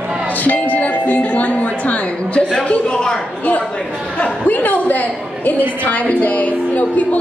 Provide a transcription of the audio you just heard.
Change it up for you one more time. Just keep, go hard. You know, we know that in this time of day, you know, people.